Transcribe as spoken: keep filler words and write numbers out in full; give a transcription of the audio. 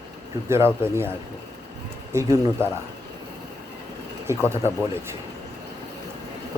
যুদ্ধের আওতায় নিয়ে আসবো। এই জন্য তারা এই কথাটা বলেছে।